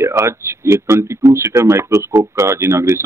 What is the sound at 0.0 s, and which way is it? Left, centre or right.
Speech, right.